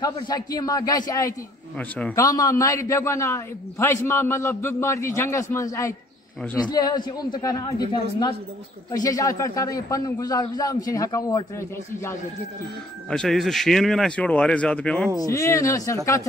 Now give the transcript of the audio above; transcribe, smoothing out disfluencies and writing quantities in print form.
خبر چھا کینٛہہ ما گژھِ اَتہِ۔ اچھا۔ کانٛہہ ما مَرِ بے گۄناہ، پھسہِ ما مطلب دُبہٕ مردی جنگس منٛز اَتہِ۔ اچھا۔ اس لیے حظ چھِ یِم تہِ کران اَتھ ڈِفٮ۪نس، نتہٕ أسۍ ٲسۍ اَتھ پٮ۪ٹھ کران یہِ پَنُن گُزارٕ وُزارٕ، یِم چھِنہٕ ہٮ۪کان اور ترٛٲوِتھ اَسہِ اِجازت دِتھ کینٛہہ۔ اچھا، یُس یہِ شیٖن ویٖن آسہِ یورٕ واریاہ زیادٕ پٮ۪وان؟ شیٖن حظ چھَنہٕ کَتھٕے۔